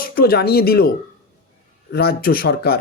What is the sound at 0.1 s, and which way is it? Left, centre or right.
Speech, left.